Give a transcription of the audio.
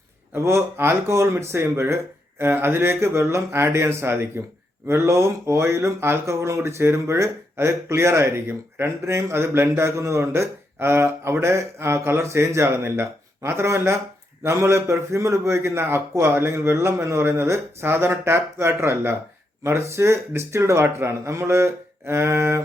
അപ്പോൾ alcohol mix ചെയ്യുമ്പോൾ അതിലേക്ക് വെള്ളം ആഡ് ചെയ്യാൻ സാധിക്കും. വെള്ളവും ഓയിലും ആൽക്കഹോളും കൂടി ചേരുമ്പോൾ അത് ക്ലിയർ ആയിരിക്കും. രണ്ടിനെയും അത് ബ്ലെൻഡ് ആക്കുന്നതുകൊണ്ട് അവിടെ കളർ ചേഞ്ച് ആകുന്നില്ല. മാത്രമല്ല, നമ്മൾ പെർഫ്യൂമിൽ ഉപയോഗിക്കുന്ന അക്വ അല്ലെങ്കിൽ വെള്ളം എന്ന് പറയുന്നത് സാധാരണ ടാപ്പ് വാട്ടർ അല്ല, മറിച്ച് ഡിസ്റ്റിൽഡ് വാട്ടറാണ്. നമ്മൾ